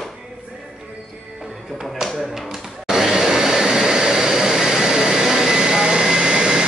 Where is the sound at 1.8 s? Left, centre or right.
Centre.